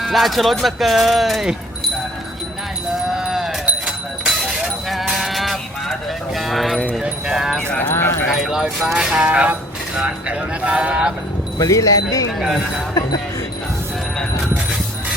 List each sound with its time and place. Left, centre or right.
0.0 s speech: centre
3.2 s sheep: centre
4.3 s a sound: centre
7.0 s speech: centre
7.8 s speech: left
8.4 s speech: centre
11.5 s speech: left
12.4 s speech: centre
12.9 s speech: left